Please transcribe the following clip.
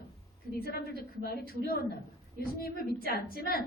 근데 이 사람들도 그 말이 두려웠나 봐. 예수님을 믿지 않지만.